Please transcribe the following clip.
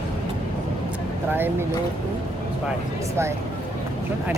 3 Minuten. Zwei. Zwei. Schon eine.